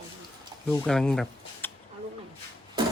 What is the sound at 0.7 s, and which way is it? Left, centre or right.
Speech, centre.